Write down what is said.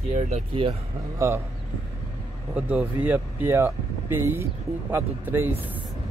Esquerda aqui, ó. Rodovia PI 143.